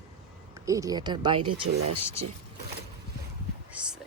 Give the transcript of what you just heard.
এরিয়াটার বাইরে চলে আসছে।